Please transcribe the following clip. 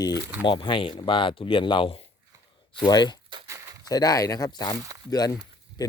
มอบให้ว่าทุเรียนเรา สวย ใช้ได้นะครับ3 เดือนเป็น